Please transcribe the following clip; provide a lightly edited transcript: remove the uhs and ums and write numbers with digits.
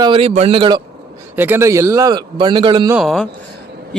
ನೀರಾವರಿ ಬಣ್ಣಗಳು, ಯಾಕೆಂದರೆ ಎಲ್ಲ ಬಣ್ಣಗಳನ್ನು.